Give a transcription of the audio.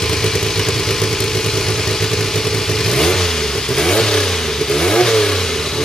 (no speech)